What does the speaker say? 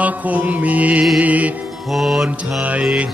คงมีพรชัย